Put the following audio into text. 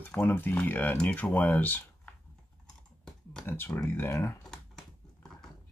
One of the neutral wires that's already there.